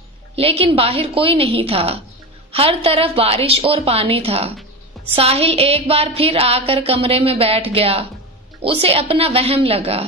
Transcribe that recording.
लेकिन बाहर कोई नहीं था। हर तरफ बारिश और पानी था। साहिल एक बार फिर आकर कमरे में बैठ गया। उसे अपना वहम लगा।